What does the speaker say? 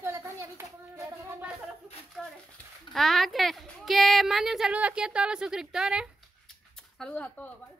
Ajá, que mande un saludo aquí a todos los suscriptores. Saludos a todos, ¿vale?